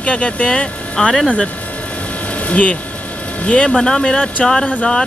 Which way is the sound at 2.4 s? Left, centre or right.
Left.